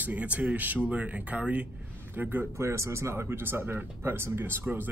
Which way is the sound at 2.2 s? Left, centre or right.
Right.